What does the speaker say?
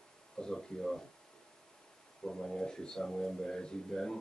Az, aki a kormány első számú embere ez ügyben.